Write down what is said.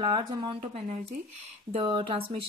Large amount of energy, the transmission.